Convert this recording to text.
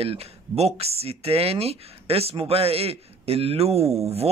Box تاني اسمه بقى إيه؟ ال low.